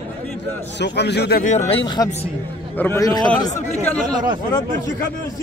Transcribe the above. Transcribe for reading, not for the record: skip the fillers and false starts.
السوق مزيوده فيه 40 50. 40 50.